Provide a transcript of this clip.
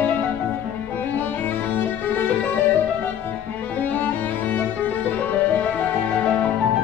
(no speech)